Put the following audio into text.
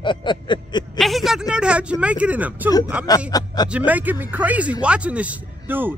And he got the nerve to have Jamaican in him, too. I mean, Jamaican me crazy watching this. Dude.